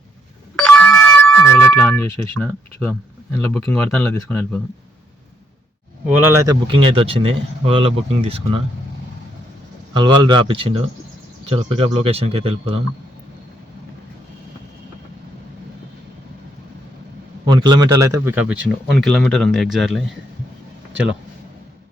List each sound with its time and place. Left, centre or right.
0.5 s a sound: centre
3.3 s speech: centre
6.1 s speech: centre; by 8.6 s right
9.9 s speech: centre
17.4 s speech: centre